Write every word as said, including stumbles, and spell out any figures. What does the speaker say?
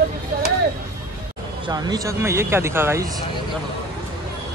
चांदनी चौक में ये क्या दिखा गाइस?